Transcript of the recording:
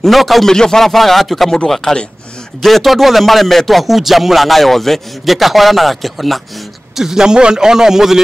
No kaumĩrio barabara gagatuĩka mũndũ gakarĩa. Ngĩtwo andũ othe maremetwo, hunjia Mũrang'a yothe, ngĩkahoera na gakĩhona. Nyamũ ĩyo ona ũmũthĩ.